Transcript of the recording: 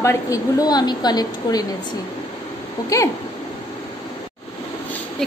আবার এগুলোও আমি কালেক্ট করে এনেছি। ওকে।